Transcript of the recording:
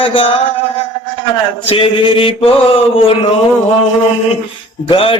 చెదిరిపోవును.